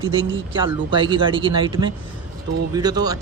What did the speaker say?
देंगी, क्या लुक आएगी गाड़ी की नाइट में। तो वीडियो तो।